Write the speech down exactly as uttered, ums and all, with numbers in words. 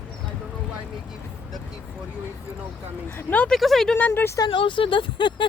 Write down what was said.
I don't know why me give the key for you if you know coming. No, because I don't understand also that.